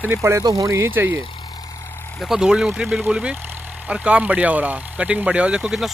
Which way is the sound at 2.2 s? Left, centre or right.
Centre.